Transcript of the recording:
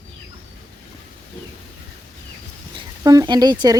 അപ്പം എന്റെ ഈ ചെറിയ